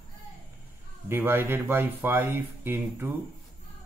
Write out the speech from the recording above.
Divided by 5 into.